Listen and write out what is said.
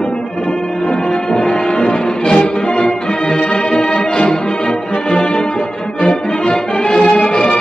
(no speech)